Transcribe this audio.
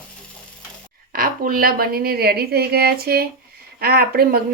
આ પુલ્લા બનીને રેડી થઈ ગયા છે. આ આપણે મગના.